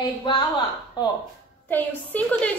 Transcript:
É igual a, ó, tenho 5 dedinhos.